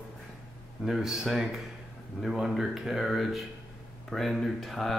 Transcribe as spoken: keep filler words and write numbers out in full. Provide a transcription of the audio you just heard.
New sink, new undercarriage, brand new tile.